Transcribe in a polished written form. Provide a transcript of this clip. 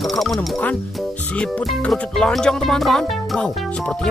Kakak menemukan siput kerucut lonjong teman-teman. Wow, sepertinya